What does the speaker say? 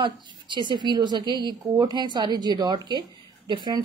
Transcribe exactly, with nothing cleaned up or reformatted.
अच्छे से फील हो सके। ये कोट हैं सारे जे डॉट के डिफरेंट।